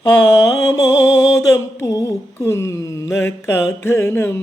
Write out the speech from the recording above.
ആമോദം പൂക്കുന്ന കഥനം.